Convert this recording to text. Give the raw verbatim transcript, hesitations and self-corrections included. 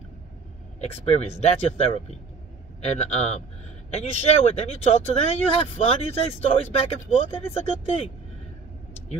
Experience. That's your therapy. And um, and you share with them, you talk to them, you have fun, you take stories back and forth, and it's a good thing. You